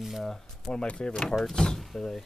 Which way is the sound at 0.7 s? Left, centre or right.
Left.